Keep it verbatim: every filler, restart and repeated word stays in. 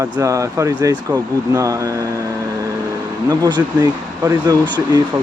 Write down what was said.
Za faryzejsko-budna e, nowożytnych faryzeuszy i.